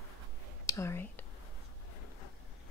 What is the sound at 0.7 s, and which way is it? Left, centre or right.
Speech, centre.